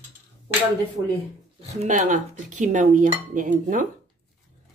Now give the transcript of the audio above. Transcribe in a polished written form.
وغنضيفوا ليه الخماره الكيماوية اللي عندنا.